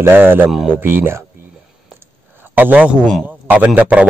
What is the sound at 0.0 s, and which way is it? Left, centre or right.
Speech, right.